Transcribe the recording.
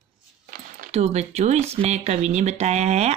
तो बच्चों, इसमें कवि ने बताया है।